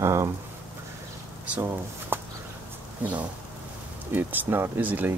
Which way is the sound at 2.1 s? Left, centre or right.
Right.